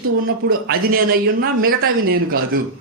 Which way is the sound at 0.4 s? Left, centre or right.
Right.